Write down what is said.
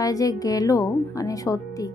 যে গেল, মানে সত্যি।